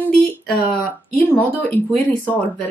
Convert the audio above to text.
Quindi il modo in cui risolvere